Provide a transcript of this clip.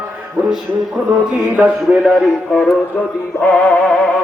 ওরে সে কোনোদিন আসবে না রে, করো যদি ভয়।